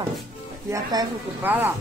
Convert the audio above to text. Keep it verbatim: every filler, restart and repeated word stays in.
Ya está desocupada.